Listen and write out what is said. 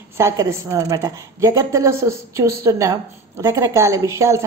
సహకరిస్తుంది అనమాట. జగత్తులో చూస్తున్న రకరకాల విషయాలు.